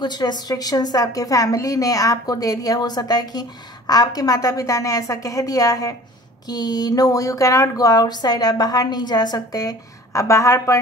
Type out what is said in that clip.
कुछ रेस्ट्रिक्शंस आपके फैमिली ने आपको दे दिया। हो सकता है कि आपके माता पिता ने ऐसा कह दिया है कि no, you cannot go outside, आप बाहर नहीं जा सकते, आप बाहर पढ़।